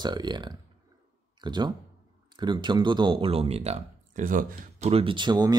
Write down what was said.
얘는. 그죠? 그리고 경도도 올라옵니다. 그래서 불을 비춰보면.